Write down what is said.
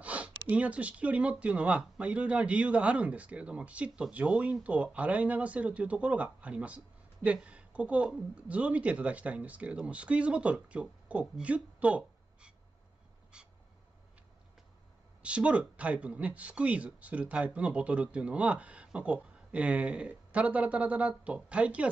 陰圧式よりもっていうのは、いろいろな理由があるんですけれども、きちっと上咽頭を洗い流せるというところがあります。で、ここ図を見ていただきたいんですけれども、スクイーズボトル、今日こうギュッと絞るタイプのね、スクイーズするタイプのボトルっていうのは、こう、タラタラタラタラっと大気圧